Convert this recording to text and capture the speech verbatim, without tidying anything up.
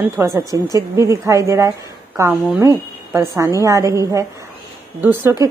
थोड़ा सा चिंतित भी दिखाई दे रहा है। कामों में परेशानी आ रही है। दूसरों के।